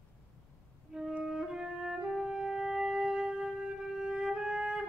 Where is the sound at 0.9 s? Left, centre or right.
Centre.